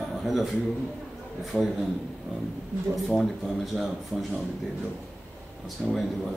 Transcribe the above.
Ahead of you before you can perform the parametric function of the day. Look, asking when the.